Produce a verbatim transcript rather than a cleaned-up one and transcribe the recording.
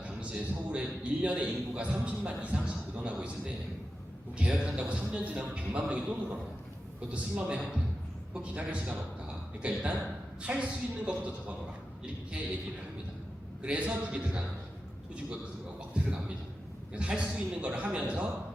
당시에 서울에 일 년에 인구가 삼십만 이상씩 늘어나고 있는데 그럼 계획한다고 삼 년 지나면 백만 명이 또 늘어나요. 그것도 슬럼의 형태. 그거 기다릴 시간 없다. 그러니까 일단 할 수 있는 것부터 적어놓으라. 이렇게 얘기를 합니다. 그래서 그게 들어가는 거예요. 토지구역도 들어가고 막 들어갑니다. 그래서 할 수 있는 거를 하면서.